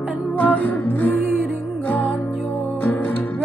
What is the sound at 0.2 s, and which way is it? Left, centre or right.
Music, left.